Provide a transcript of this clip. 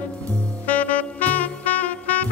(no speech)